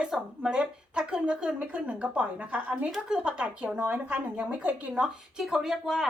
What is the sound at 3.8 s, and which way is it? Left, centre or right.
Speech, right.